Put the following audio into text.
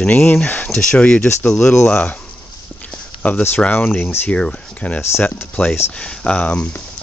Janine, to show you just a little of the surroundings here, kind of set the place.